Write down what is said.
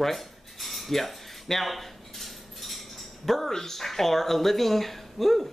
Right? Yeah. Now, birds are a living, woo,